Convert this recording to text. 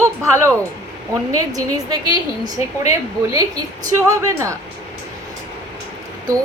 ভালো, অন্যের জিনিস দেখে হিংসে করে বলে কিচ্ছু হবে না। তো।